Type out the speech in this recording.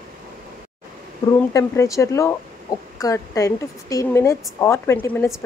Room టెంపరేచర్లో ఒక 10 to 15 minutes or 20 minutes.